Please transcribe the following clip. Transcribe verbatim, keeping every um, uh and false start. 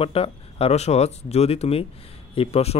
নাম্বারটা আরও সহজ যদি তুমি এই প্রশ্ন।